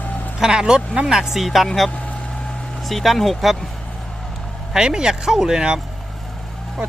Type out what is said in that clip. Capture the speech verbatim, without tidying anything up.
ขนาดรถน้ำหนัก สี่ ตันครับ สี่ ตัน หก ครับ ไถไม่อยากเข้าเลยนะครับ ก็